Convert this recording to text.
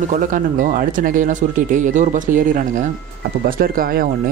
கொள்ளைக்காரனுங்களும் அடிச்ச நகையெல்லாம் சுருட்டிட்டு ஏதோ ஒரு பஸ்ல ஏறிடுறானுங்க. அப்போ பஸ்ல இருக்க ஆயா ஒன்று.